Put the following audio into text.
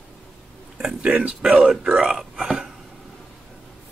And didn't spill a drop.